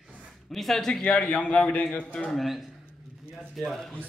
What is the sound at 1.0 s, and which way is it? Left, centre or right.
A man's voice, left.